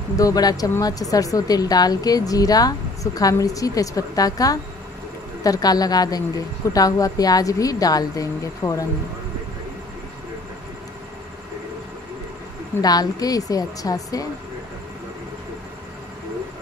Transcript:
2 बड़ा चम्मच सरसों तेल डाल के जीरा, सूखा मिर्ची, तेज़पत्ता का तड़का लगा देंगे। कुटा हुआ प्याज भी डाल देंगे फ़ौरन। डाल के इसे अच्छा से।